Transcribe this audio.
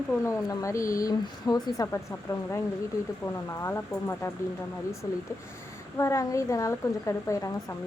போகணும், உன்ன மாதிரி ஓசி சாப்பாடு சாப்பிட்றவங்க தான் இந்த வீட்டை விட்டு போகணும், நான்லாம் போக மாட்டேன் அப்படின்ற மாதிரி சொல்லிட்டு வராங்க. இதனால் கொஞ்சம் கடுப்பாயிடுறாங்க.